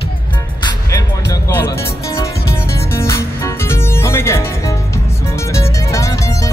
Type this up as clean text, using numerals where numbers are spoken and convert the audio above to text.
Elmond Angola. Como é que é?